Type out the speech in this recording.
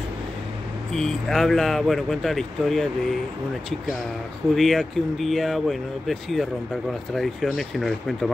Y habla, bueno, cuenta la historia de una chica judía que un día, bueno, decide romper con las tradiciones, y no les cuento más.